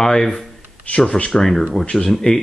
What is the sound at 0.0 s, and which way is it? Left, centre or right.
Speech, centre.